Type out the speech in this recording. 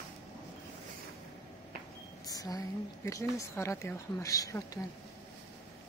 За, энэ Берлинээс гараад явах маршрут байна.